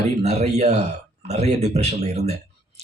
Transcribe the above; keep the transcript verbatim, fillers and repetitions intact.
நிறையா நிறைய டிப்ரெஷனில் இருந்தேன்.